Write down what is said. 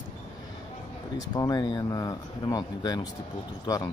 При изпълнение на ремонтни дейности по тротоарната